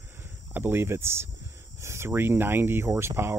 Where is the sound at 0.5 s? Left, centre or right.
Right.